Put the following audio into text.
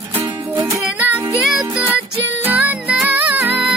বোঝে না কেউ তো চিনল না।